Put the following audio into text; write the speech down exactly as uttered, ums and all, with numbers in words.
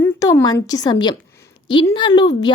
ఎంతో మంచి సమయం. ఇన్నాళ్ళు.